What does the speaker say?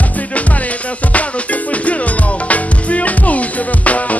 I see the Friday and that's a gun to put shit along. Be a fool to the fly.